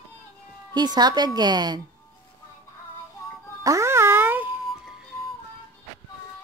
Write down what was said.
He's happy again. Bye.